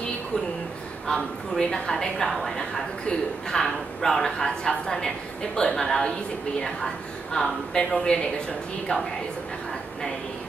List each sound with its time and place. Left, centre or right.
1.0 s a man's voice: centre
7.3 s a man's voice: centre